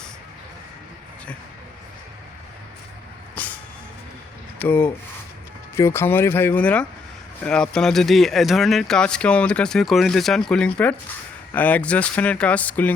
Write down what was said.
তো প্রিয় খামারি ভাই বোনেরা, আপনারা যদি এ ধরনের কাজ কেউ আমাদের কাছ থেকে করে নিতে চান, cooling pad, exhaust ফ্যানের কাজ, কুলিং।